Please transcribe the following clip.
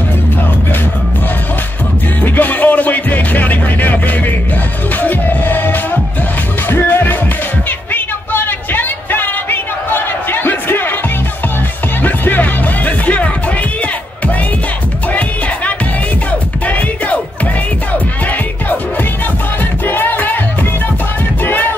We going all the way Dade County right now, baby. Yeah. You ready? It's peanut butter jelly time. Peanut butter jelly. Let's go. Let's go. Let's go. Where you at? Where you at? Where you at? Now there you go. There you go. There you go. There you go. Peanut butter jelly. Peanut butter jelly.